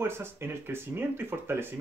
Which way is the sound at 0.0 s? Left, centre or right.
Right.